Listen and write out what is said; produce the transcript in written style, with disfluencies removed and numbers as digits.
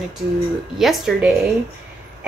To do yesterday.